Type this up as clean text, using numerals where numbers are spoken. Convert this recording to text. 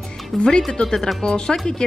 Βρείτε το 400 και